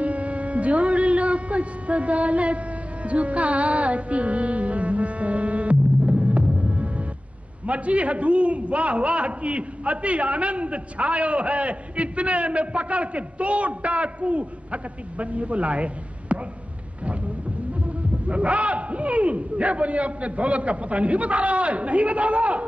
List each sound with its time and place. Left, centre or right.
0.0 s music: right
7.6 s a man's voice: right
17.8 s a man's voice: right